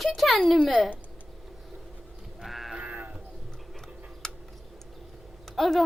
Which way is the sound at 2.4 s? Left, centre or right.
Centre.